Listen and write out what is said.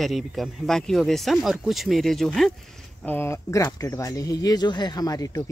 अरेबिकम है, बाकी ओवेसम और कुछ मेरे जो हैं ग्राफ्टेड वाले हैं। ये जो है हमारी टोपी।